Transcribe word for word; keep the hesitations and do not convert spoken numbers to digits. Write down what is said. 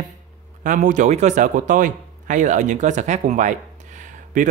À, mua chỗ cái cơ sở của tôi hay là ở những cơ sở khác cũng vậy. Việc.